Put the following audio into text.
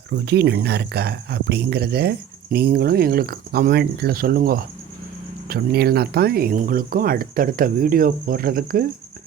ருச்சி நல்லா இருக்கா அப்படிங்கிறத நீங்களும் எங்களுக்கு கமெண்ட்டில் சொல்லுங்க. சொன்னீங்கன்னா தான் எங்களுக்கும் அடுத்தடுத்த வீடியோ போடுறதுக்கு.